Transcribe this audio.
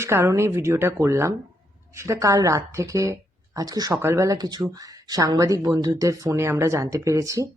কারণে ভিডিওটা করলাম, সেটা কাল রাত থেকে আজকে সকালবেলা কিছু সাংবাদিক বন্ধুদের ফোনে আমরা জানতে পেরেছি।